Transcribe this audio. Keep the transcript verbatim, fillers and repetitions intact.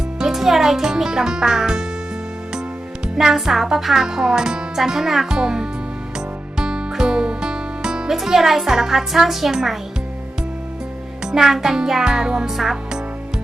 วิทยาลัยเทคนิคลำปาง นางสาวประภาพร จันทนาคม ครู วิทยาลัยสารพัดช่างเชียงใหม่ นางกัญญารวมทรัพย์